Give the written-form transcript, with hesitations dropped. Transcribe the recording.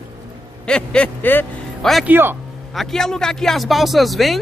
Olha aqui, ó. Aqui é o lugar que as balsas vêm.